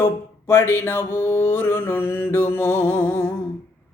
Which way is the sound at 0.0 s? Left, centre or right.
Left.